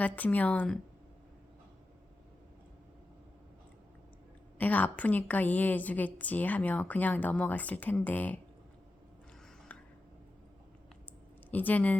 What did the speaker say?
같으면 내가 아프니까 이해해주겠지 하며 그냥 넘어갔을 텐데 이제는.